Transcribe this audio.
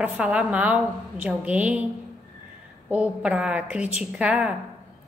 falar mal de alguém ou para criticar.